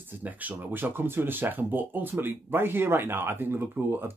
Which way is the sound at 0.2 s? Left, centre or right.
Right.